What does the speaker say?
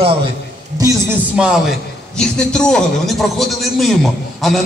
Бізнес мали, їх не трогали, вони проходили мимо. А на